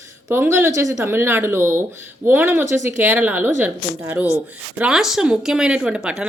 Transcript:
పొంగల్ వచ్చేసి తమిళనాడులో, ఓణం వచ్చేసి కేరళలో జరుపుకుంటారు. రాష్ట్ర ముఖ్యమైనటువంటి పట్టణాలు.